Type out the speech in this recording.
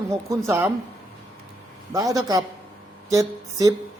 6คูณ3ได้เท่ากับ 70